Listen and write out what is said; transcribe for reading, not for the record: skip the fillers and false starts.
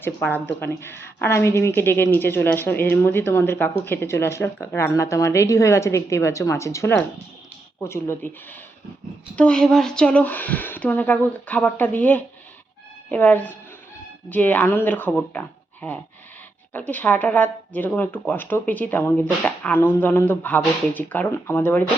পাড়ার দোকানে। আর আমি রিমিকে ডেকে নিচে চলে আসলাম। এর মধ্যেই তোমাদের কাকু খেতে চলে আসলো। রান্না তো আমার রেডি হয়ে গেছে, দেখতেই পাচ্ছ মাছের ঝোল আর কচুরলতি। তো এবার চলো তোমাদের কাকু খাবারটা দিয়ে এবার যে আনন্দের খবরটা, হ্যাঁ কালকে সারাটা রাত যেরকম একটু কষ্টও পেয়েছি, তেমন কিন্তু একটা আনন্দ আনন্দ ভাবও পেয়েছি, কারণ আমাদের বাড়িতে।